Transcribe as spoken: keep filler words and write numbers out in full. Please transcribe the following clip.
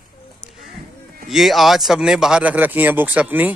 ये आज सबने बाहर रख रखी हैं बुक्स अपनी।